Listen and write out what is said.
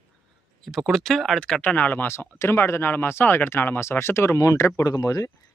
இப்போ கொடுத்து அடுத்து கரெக்டாக 4 மாதம், திரும்ப அடுத்த 4 மாதம், அதுக்கு அடுத்த 4 மாதம், வருஷத்துக்கு ஒரு 3 ட்ரிப் கொடுக்கும்போது.